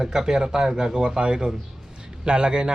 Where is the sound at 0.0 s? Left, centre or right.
Centre.